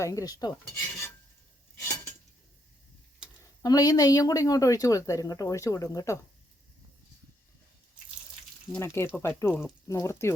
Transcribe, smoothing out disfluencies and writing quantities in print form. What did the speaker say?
ഭയങ്കര ഇഷ്ടമാണ്. നമ്മൾ ഈ നെയ്യും കൂടി ഇങ്ങോട്ട് ഒഴിച്ചു കൊടുത്ത് തരും കേട്ടോ, ഒഴിച്ചു കൊടുക്കും കേട്ടോ. ഇങ്ങനെയൊക്കെ ഇപ്പോൾ പറ്റുള്ളൂ, നിവൃത്തിയുള്ളൂ.